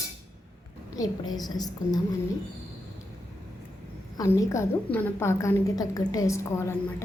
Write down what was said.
ఇప్పుడు వేసేసుకుందాం అన్నీ. అన్నీ కాదు, మన పాకానికి తగ్గట్టు వేసుకోవాలన్నమాట.